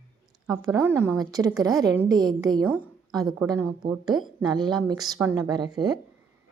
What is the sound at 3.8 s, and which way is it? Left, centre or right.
Speech, centre.